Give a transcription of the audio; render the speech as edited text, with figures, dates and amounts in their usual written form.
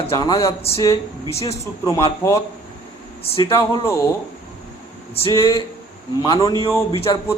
জানা যাচ্ছে বিশেষ সূত্র মারফত, সেটা হলো যে মাননীয় বিচারপতি।